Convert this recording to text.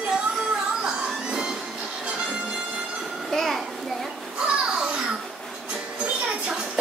There. Oh, we gotta talk.